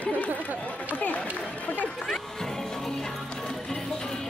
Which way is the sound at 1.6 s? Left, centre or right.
Left.